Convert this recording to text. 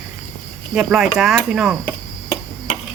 เรียบร้อยจ้าพี่น้อง